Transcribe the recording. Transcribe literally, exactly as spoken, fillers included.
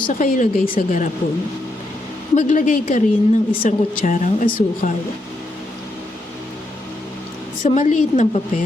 Saka ilagay sa garapon. Maglagay ka rin ng isang kutsarang asukal. Sa maliit na papel,